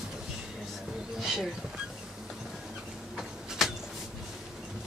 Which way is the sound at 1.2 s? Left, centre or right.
Centre.